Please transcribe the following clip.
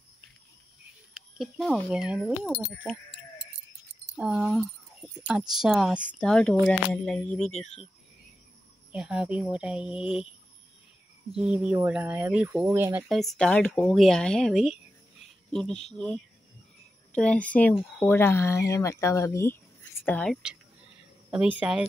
कितना हो गया है, दो ही हुआ है क्या? अच्छा स्टार्ट हो रहा है, मतलब ये भी देखिए यहाँ भी हो रहा है, ये भी हो रहा है, अभी हो गया, मतलब स्टार्ट हो गया है अभी। ये देखिए तो ऐसे हो रहा है, मतलब अभी स्टार्ट, अभी शायद।